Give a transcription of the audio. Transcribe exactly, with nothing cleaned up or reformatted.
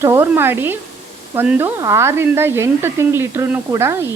Store ಮಾಡಿ ಒಂದು ಆರರಿಂದ ಎಂಟು ತಿಂಗಳು ಇಟ್ಟರು ಕೂಡ.